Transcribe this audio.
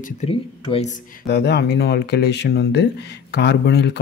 Three twice. அதாவது amino ஆல்கைலேஷன் வந்து carbonyl.